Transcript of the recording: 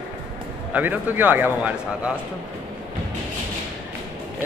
अभी तो क्यों आ गया हमारे साथ आज तो?